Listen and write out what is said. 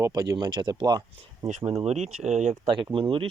Опадів, менше тепла, ніж минулоріч, так як минулоріч.